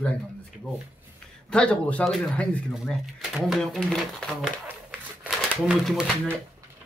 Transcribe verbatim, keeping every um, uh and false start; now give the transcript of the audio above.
ぐらいなんですけど、大したことしてあげてないんですけどもね、本当に、本当に、あの、ほんの気持ちね。